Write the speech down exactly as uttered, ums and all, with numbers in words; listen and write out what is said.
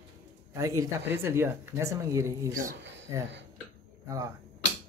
Aí ele tá preso ali, ó. Nessa mangueira, isso. É. Olha lá.